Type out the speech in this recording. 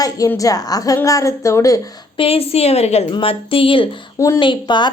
என்ற அகங்காரத்தோடு பேசியவர்கள் மத்தியில் உன்னை.